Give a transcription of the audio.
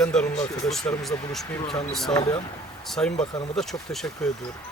İskenderunlu arkadaşlarımızla buluşma imkanını sağlayan Sayın Bakanıma da çok teşekkür ediyorum.